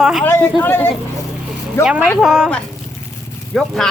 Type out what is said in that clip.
เอาอะไรอีกเอาอะไรอีก ยังไม่พอ ยกถาด